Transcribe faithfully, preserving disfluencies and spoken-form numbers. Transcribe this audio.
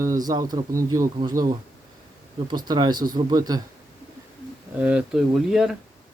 Завтра, понеділок, можливо, вже постараюся зробити е, той вольєр.